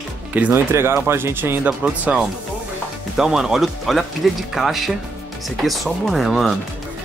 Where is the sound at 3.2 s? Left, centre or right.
Centre.